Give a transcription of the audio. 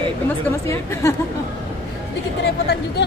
Gemes-gemesnya. Sedikit kerepotan juga.